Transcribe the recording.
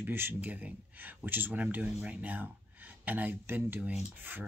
Giving, which is what I'm doing right now, and I've been doing for.